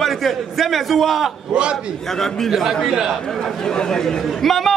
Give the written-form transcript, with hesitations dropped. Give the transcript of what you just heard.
Te zemi ezuwa wapi? Ya Kabila. Mama.